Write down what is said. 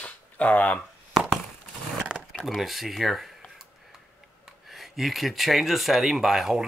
Let me see here. You could change the setting by holding